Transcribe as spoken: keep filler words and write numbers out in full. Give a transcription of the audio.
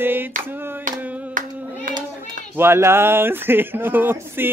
To you. Walang sino.